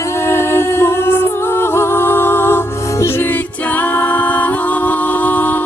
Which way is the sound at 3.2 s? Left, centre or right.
Left.